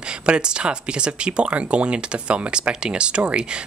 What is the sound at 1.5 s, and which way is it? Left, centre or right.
Speech, right.